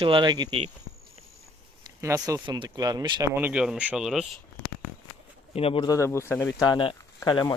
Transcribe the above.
Gideyim. Nasıl fındık vermiş hem onu görmüş oluruz. Yine burada da bu sene bir tane kalem.